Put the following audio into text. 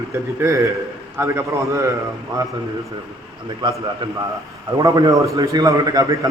தெரிஞ்சுட்டு அதுக்கப்புறம் வந்து மகாசன் அந்த கிளாஸில் அட்டன் பண்ண. அது கூட கொஞ்சம் ஒரு சில விஷயங்கள் அவர்கிட்ட அப்படியே.